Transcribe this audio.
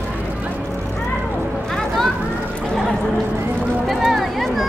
알아서? 그러면 여러분.